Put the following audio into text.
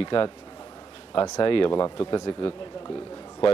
بیکات ئاساییە، بەڵام تۆ کەسێک. خوای.